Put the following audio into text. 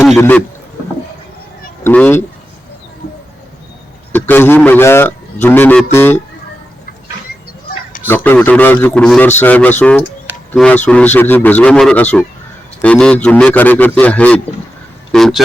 दिलेत आणि एकही माझ्या जुने नेते डॉक्टर विठ्ठलरावजी कुडमुडकर साहेब असो किंवा सुनील शेठजी बेजगामर असो, यांनी जुने कार्यकर्ते आहेत, त्यांच्या.